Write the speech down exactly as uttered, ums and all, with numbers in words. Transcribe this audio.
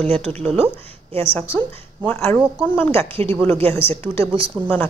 বটলীয়াটোত ল'লোঁ। এয়া চাওকচোন, মই আৰু অকণমান গাখীৰ দিবলগীয়া হৈছে, টু টেবুল স্পুনমান।